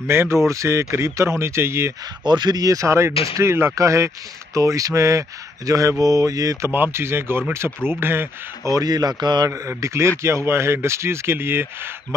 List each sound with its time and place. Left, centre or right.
0.0 s a man's voice: right
2.2 s speech: right
6.7 s a man's voice: right
8.6 s a man's voice: right
9.5 s a man's voice: right